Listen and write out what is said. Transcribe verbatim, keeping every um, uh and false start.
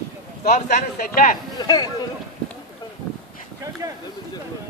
Mustafa abi senin seker.